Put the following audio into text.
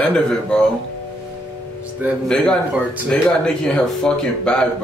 End of it, bro. They got Nicki in her fucking bag, bro.